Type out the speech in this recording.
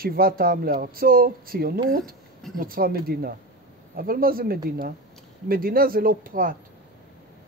שיבת העם לארצו, ציונות, נוצרה מדינה. אבל מה זה מדינה? מדינה זה לא פרט.